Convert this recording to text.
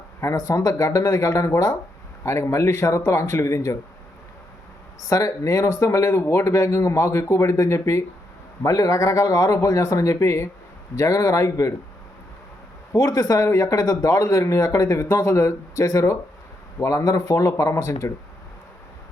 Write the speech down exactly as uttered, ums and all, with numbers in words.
ఆయన సొంత గడ్డ మీదకి వెళ్ళడానికి కూడా ఆయనకు మళ్ళీ షరతులు, ఆంక్షలు విధించారు. సరే, నేను వస్తే మళ్ళీ ఏదో ఓటు బ్యాంకింగ్ మాకు ఎక్కువ పడిద్దని చెప్పి మళ్ళీ రకరకాలుగా ఆరోపణలు చేస్తానని చెప్పి జగన్ గారు ఆగిపోయాడు. పూర్తి స్థాయిలో ఎక్కడైతే దాడులు జరిగినాయో, ఎక్కడైతే విధ్వంసాలు చేశారో వాళ్ళందరూ ఫోన్లో పరామర్శించాడు.